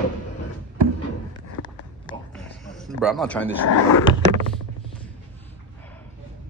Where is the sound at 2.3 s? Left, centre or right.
Centre.